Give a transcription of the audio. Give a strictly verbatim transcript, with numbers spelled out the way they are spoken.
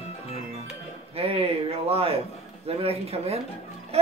There you go. Hey, you're alive. Does that mean I can come in?